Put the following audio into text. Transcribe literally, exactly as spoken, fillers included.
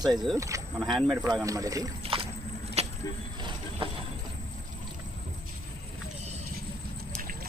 Size మన hand made frog అనమాట ఇది.